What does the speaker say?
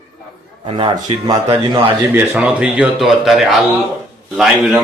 અને હર્ષિત માતાજીનો આજે બેસણો થઈ ગયો, તો અત્યારે હાલ લાઈવ.